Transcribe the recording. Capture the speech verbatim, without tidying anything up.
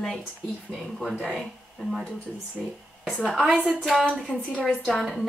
Late evening one day when my daughter's asleep. So the eyes are done, the concealer is done.